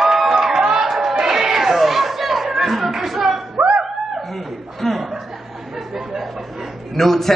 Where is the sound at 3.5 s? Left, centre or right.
Right.